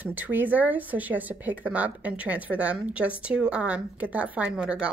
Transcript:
Some tweezers, so she has to pick them up and transfer them just to get that fine motor going.